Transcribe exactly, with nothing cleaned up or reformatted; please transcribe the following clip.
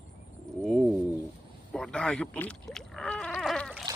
โอ้ พอได้ครับตัวนี้